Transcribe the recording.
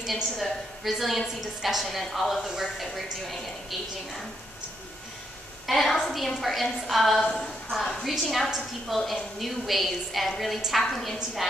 Into the resiliency discussion and all of the work that we're doing and engaging them. And also the importance of reaching out to people in new ways and really tapping into that.